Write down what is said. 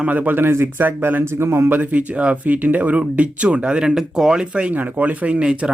അതുപോലെ തന്നെ സിഗ്സാഗ് ബാലൻസിങ്ങും 9 ഫീറ്റിന്റെ ഒരു ഡിച്ചും ഉണ്ട്. അത് രണ്ടും ക്വാളിഫയിങ് ആണ്, ക്വാളിഫയിങ് നേച്ചർ.